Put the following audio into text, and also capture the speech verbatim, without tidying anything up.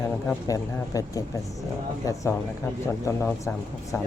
นะครับแปดห้าแปดเจ็ดแปดแปดสองนะครับ ส่วนตัวรองสามหกสาม